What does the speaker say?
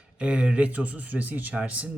Retrosu süresi içerisinde.